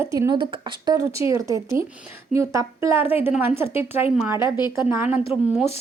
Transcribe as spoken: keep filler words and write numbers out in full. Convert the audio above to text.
ತಿನ್ನೋದಕ್ಕೆ ಅಷ್ಟೇ ರುಚಿ ಇರ್ತೈತಿ. ನೀವು ತಪ್ಪಲಾರ್ದೆ ಇದನ್ನು ಒಂದು ಸರ್ತಿ ಟ್ರೈ ಮಾಡಬೇಕು. ನಾನಂತೂ ಮೋಸ್ಟ್.